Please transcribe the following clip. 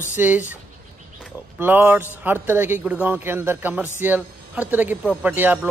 Plots, हर तरह की गुड़गांव के अंदर कमर्शियल, हर तरह की प्रॉपर्टी आप लोग।